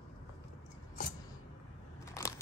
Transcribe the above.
(no speech)